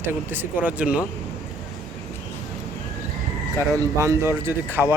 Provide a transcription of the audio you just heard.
চেষ্টা করতেছি করার জন্য, কারণ বান্দর যদি খাবার।